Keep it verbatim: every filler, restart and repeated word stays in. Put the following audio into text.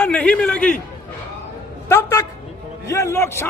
नहीं मिलेगी तब तक ये लोग।